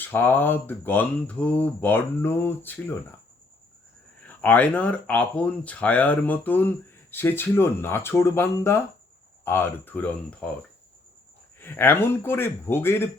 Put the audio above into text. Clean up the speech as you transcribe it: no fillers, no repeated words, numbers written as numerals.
স্বাদ, গন্ধ, বর্ণ ছিল না। আয়নার আপন ছায়ার মতন সে ছিল নাছোড়বান্দা আর ধুরন্ধর। এমন করে ভোগের।